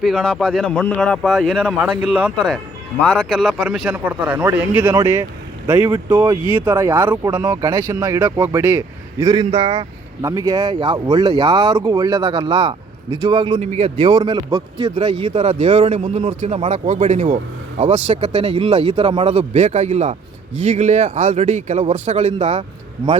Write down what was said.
ಗಣಪ, ಅದೇನೋ ಮಣ್ಣು ಗಣಪ ಏನೇನೋ ಮಾಡೋಂಗಿಲ್ಲ ಅಂತಾರೆ, ಮಾರಕ್ಕೆಲ್ಲ ಪರ್ಮಿಷನ್ ಕೊಡ್ತಾರೆ. ನೋಡಿ ಹೆಂಗಿದೆ ನೋಡಿ. ದಯವಿಟ್ಟು ಈ ಥರ ಯಾರೂ ಕೂಡ ಗಣೇಶನ್ನ ಇಡಕ್ಕೆ ಹೋಗಬೇಡಿ. ಇದರಿಂದ ನಮಗೆ ಯಾರಿಗೂ ಒಳ್ಳೆಯದಾಗಲ್ಲ. ನಿಜವಾಗ್ಲೂ ನಿಮಗೆ ದೇವ್ರ ಮೇಲೆ ಭಕ್ತಿ ಇದ್ದರೆ ಈ ಥರ ದೇವರಣಿ ಮುಂದಿನ ವರ್ಷದಿಂದ ಮಾಡೋಕ್ಕೆ ಹೋಗಬೇಡಿ ನೀವು. ಅವಶ್ಯಕತೆಯೇ ಇಲ್ಲ, ಈ ಥರ ಮಾಡೋದು ಬೇಕಾಗಿಲ್ಲ. ಈಗಲೇ ಆಲ್ರೆಡಿ ಕೆಲವು ವರ್ಷಗಳಿಂದ ಮಳೆ.